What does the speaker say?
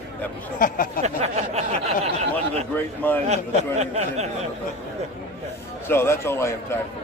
Episode. One of the great minds of the 20th century. So that's all I have time for.